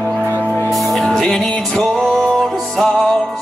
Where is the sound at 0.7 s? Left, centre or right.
Centre.